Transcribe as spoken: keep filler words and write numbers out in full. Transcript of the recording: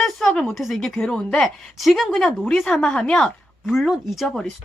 수학을 못해서 이게 괴로운데 지금 그냥 놀이 삼아 하면 물론 잊어버릴 수도.